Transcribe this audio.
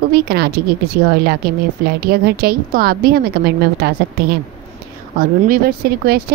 को भी कराची के किसी और इलाके में फ़्लैट या घर चाहिए तो आप भी हमें कमेंट में बता सकते हैं। और उन व्यूअर्स से रिक्वेस्ट है।